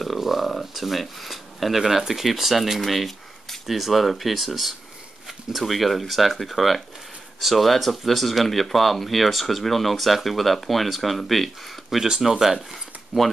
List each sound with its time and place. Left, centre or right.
0.0 s speech: centre
12.0 s speech: centre
13.1 s speech: right